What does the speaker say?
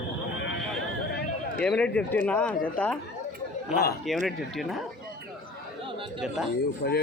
ఏం రేట్ చెప్తున్నా జత? అన్నా, ఏం రేట్ చెప్తున్నా జత?